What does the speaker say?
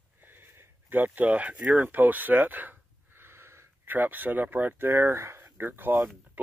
Got the urine post set. Trap set up right there. Dirt clod.